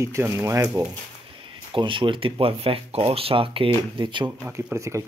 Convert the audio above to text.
Sitios nuevos. Con suerte pues ves cosas que, de hecho, aquí parece que hay.